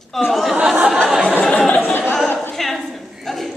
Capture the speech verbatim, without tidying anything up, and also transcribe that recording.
Oh. Uh, Panther. Okay.